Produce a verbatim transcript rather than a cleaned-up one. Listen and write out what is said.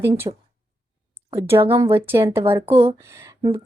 ఉద్యోగం వచ్చేంత వరకు.